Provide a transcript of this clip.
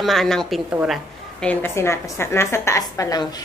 Ng pintura. Ayan kasi nasa taas pa lang.